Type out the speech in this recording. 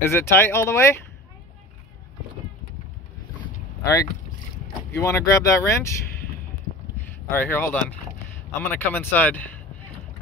Is it tight all the way? All right, you want to grab that wrench? All right, here, hold on. I'm gonna come inside.